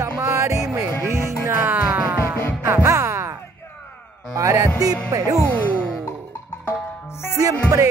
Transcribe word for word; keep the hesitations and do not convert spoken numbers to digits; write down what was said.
Mari Medina. Ajá. Para ti, Perú. Siempre.